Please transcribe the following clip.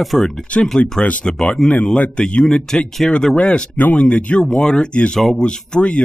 Effort. Simply press the button and let the unit take care of the rest, knowing that your water is always free.